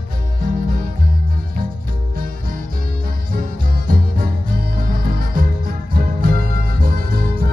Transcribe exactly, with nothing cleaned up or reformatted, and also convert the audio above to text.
(no speech)